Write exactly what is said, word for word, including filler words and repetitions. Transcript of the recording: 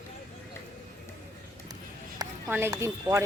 অনেকদিন পরে।